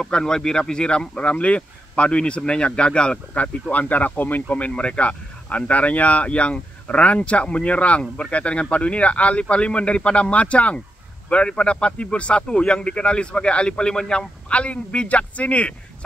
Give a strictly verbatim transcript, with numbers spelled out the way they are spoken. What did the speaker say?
Y B Rafizi Ram- Ramli, padu ini sebenarnya gagal. Itu antara komen-komen mereka. Antaranya yang rancak menyerang berkaitan dengan padu ini ahli parlimen daripada Machang, daripada Parti Bersatu yang dikenali sebagai ahli parlimen yang paling bijak sini.